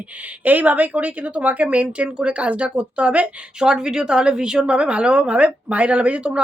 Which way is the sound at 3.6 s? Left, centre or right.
Centre.